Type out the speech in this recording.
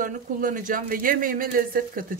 Kullanacağım ve yemeğime lezzet katacağım.